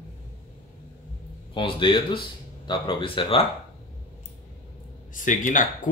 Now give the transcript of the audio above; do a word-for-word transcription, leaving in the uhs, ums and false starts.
Com os dedos, dá para observar? Seguindo a curva.